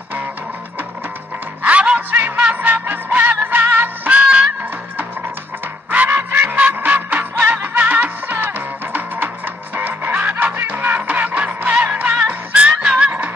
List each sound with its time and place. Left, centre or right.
1.6 s music: right
5.9 s music: right